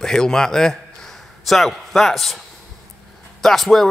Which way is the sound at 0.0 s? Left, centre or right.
Centre.